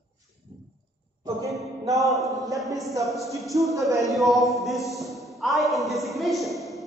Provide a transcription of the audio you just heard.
Okay, now let me substitute the value of this I in this equation.